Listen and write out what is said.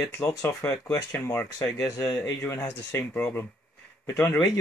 Get lots of question marks. I guess Adrian has the same problem. But on the radio.